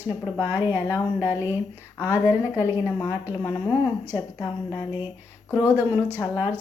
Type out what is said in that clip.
వచ్చినప్పుడు భార్య ఎలా ఉండాలి? ఆదరణ కలిగిన మాటలు మనము చెప్తా ఉండాలి. క్రోధమును చల్లార్చ.